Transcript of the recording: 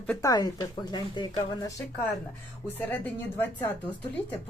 Питаєте, погляньте, яка вона шикарна. У середині ХХ століття.